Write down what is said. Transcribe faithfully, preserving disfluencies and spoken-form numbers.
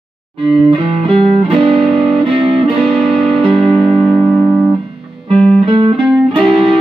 (no speech)